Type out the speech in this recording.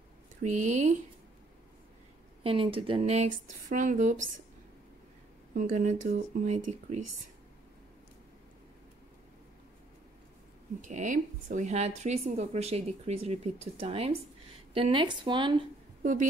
3, and into the next front loops I'm gonna do my decrease. Okay, so we had 3 single crochet decrease, repeat 2 times. The next one will be